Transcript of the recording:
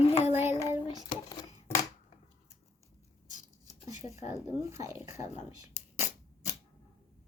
Olaylar başka. Başka kaldı mı? Hayır, kalmamış.